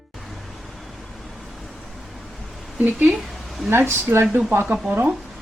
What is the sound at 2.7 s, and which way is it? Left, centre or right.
Speech, right.